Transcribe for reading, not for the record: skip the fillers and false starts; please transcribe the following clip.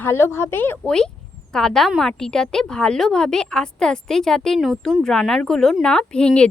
ভালোভাবে ওই কাদা মাটিটাতে ভালোভাবে আস্তে আস্তে, যাতে নতুন রানারগুলো না ভেঙে।